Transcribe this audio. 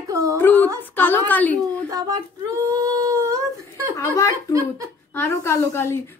Truth, কালো কালি। আবার truth, আবার ট্রুথ, আরো কালো কালি।